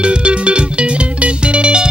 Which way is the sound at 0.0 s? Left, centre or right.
Right.